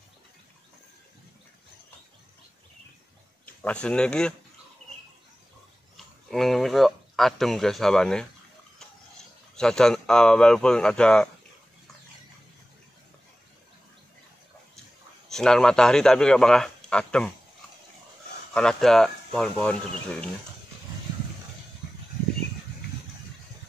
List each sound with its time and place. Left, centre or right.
3.6 s speech: centre
6.3 s speech: centre
9.6 s speech: centre
15.2 s speech: centre
18.5 s speech: centre